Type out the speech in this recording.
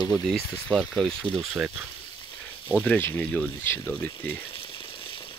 Dogodi ista stvar kao i svuda u svetu. Određeni ljudi će dobiti.